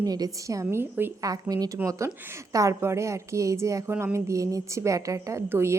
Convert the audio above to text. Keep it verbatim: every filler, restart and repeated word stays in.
নেড়েছি আমি ওই এক মিনিট মতন। তারপরে আর কি এই যে এখন আমি দিয়ে নিচ্ছি ব্যাটারটা দইয়ের।